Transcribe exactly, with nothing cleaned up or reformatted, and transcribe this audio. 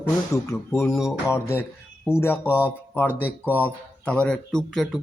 টুকরো, পূর্ণ, অর্ধেক, পুরা কপ, অর্ধেক কপ, তারপরে টুকরা টুকরো।